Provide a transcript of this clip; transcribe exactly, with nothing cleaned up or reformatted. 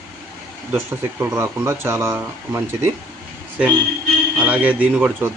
దుష్ట శక్తులు రాకుండా చాలా మంచిది. సేమ్ అలాగే దీన్ని కూడా చూద్దాం.